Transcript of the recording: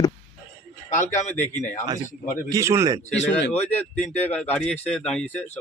কালকে আমি দেখি নাই, আমি আচ্ছা, কি ঘরের ভিতরে শুনলেন? ছেলেরা ওই যে তিনটে গাড়ি এসে দাঁড়িয়েছে।